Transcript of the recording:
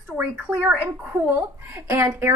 Story clear and cool and air.